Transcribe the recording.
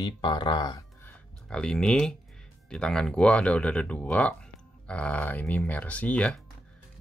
Para. Kali ini di tangan gua udah ada dua. Ini Mercy ya.